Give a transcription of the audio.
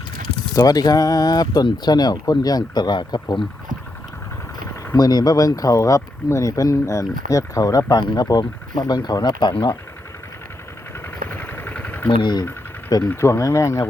สวัสดีครับต้น Channel คนย่างตลาดครับผม มื้อนี้มาเบิ่งเขาครับมื้อนี้เป็นเฮ็ดเขาหน้าปังครับผมมาเบิ่งเขาหน้าปังเนาะ มื้อนี้เป็นช่วงแรงๆครับ